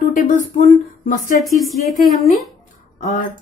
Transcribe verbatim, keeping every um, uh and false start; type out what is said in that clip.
Two tablespoon mustard seeds लिए थे हमने और।